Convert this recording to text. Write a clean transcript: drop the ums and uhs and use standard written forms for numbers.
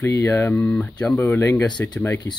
Jumbo Olenga said to make his